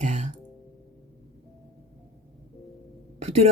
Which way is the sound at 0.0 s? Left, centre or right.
Right.